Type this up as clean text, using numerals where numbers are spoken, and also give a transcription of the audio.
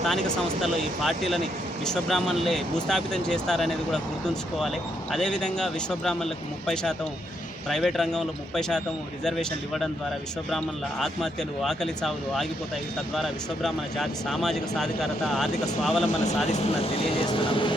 స్థానిక సంస్థల్లో ఈ పార్టీలని విశ్వబ్రాహ్మణులే భూస్థాపితం చేస్తారనేది కూడా గుర్తుంచుకోవాలి. అదేవిధంగా విశ్వబ్రాహ్మణులకు 30%, ప్రైవేట్ రంగంలో 30% రిజర్వేషన్లు ఇవ్వడం ద్వారా విశ్వబ్రాహ్మణుల ఆత్మహత్యలు, ఆకలి చావులు ఆగిపోతాయి. తద్వారా విశ్వబ్రాహ్మణ జాతి సామాజిక సాధికారత, ఆర్థిక స్వావలంబన సాధిస్తుందని తెలియజేస్తున్నాము.